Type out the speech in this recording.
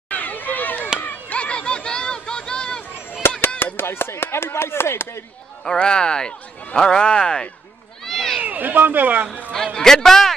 Everybody safe. Everybody safe, baby. All right. All right. ¿Y para dónde van? Get back.